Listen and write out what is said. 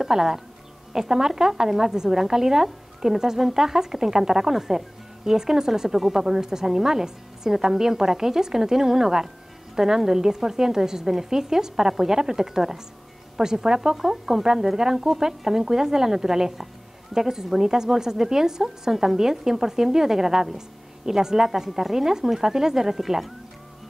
Paladar. Esta marca, además de su gran calidad, tiene otras ventajas que te encantará conocer, y es que no solo se preocupa por nuestros animales, sino también por aquellos que no tienen un hogar, donando el 10% de sus beneficios para apoyar a protectoras. Por si fuera poco, comprando Edgar & Cooper también cuidas de la naturaleza, ya que sus bonitas bolsas de pienso son también 100% biodegradables y las latas y tarrinas muy fáciles de reciclar.